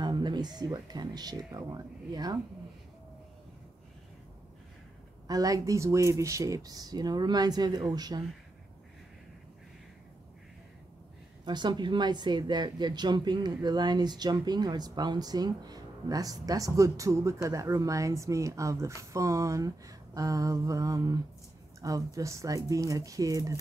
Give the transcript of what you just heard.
Let me see what kind of shape I want. Yeah, I like these wavy shapes, you know, reminds me of the ocean. Or some people might say they're jumping, the line is jumping or it's bouncing. That's good too, because that reminds me of the fun of just like being a kid.